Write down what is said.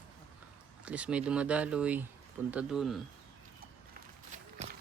At least may dumadaloy. Punta dun.